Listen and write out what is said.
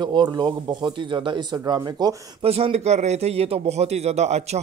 और लोग बहुत ही ज़्यादा इस ड्रामे को पसंद कर रहे थे। ये तो बहुत ही ज़्यादा अच्छा।